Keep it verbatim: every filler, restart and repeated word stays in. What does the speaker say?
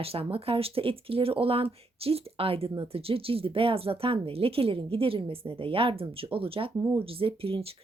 Yaşlanma karşıtı etkileri olan, cilt aydınlatıcı, cildi beyazlatan ve lekelerin giderilmesine de yardımcı olacak mucize pirinç.